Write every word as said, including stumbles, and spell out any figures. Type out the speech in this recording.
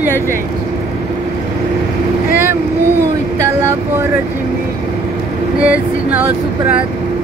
Olha, gente, é muita lavoura de milho nesse nosso Brasil.